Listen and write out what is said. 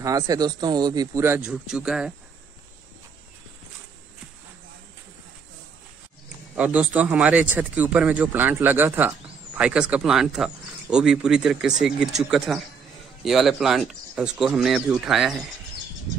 घास है दोस्तों वो भी पूरा झुक चुका है। और दोस्तों हमारे छत के ऊपर में जो प्लांट लगा था, फाइकस का प्लांट था, वो भी पूरी तरीके से गिर चुका था। ये वाले प्लांट उसको हमने अभी उठाया है।